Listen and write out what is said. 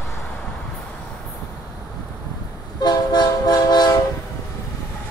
(no speech)